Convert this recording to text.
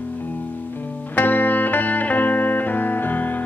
(no speech)